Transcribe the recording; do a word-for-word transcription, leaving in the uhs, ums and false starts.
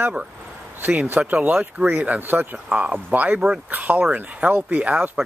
Never seen such a lush green and such a vibrant color and healthy aspect.